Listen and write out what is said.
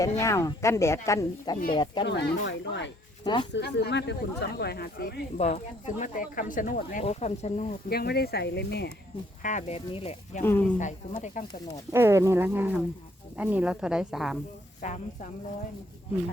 ขนยาวกันแดดกันแดดกันหยัง ร้อยร้อย ฮะ ซื้อมาแต่คุณ250 บอก ซื้อมาแต่คำชะโนดแม่ โอ้คำชะโนด ยังไม่ได้ใส่เลยแม่ผ้าแบบนี้แหละ ยังไม่ได้ใส่ซื้อมาแต่คำชะโนด เออ นี่ละงาม อันนี้เราเท่าไดสาม 300 อืม